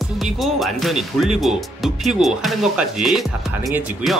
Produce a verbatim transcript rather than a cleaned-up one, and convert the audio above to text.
숙이고 완전히 돌리고 눕히고 하는 것까지 다 가능해지고요.